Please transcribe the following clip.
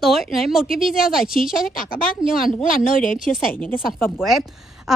Tối đấy, một cái video giải trí cho tất cả các bác, nhưng mà cũng là nơi để em chia sẻ những cái sản phẩm của em.